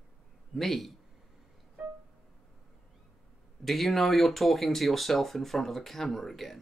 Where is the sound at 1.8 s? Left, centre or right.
Centre.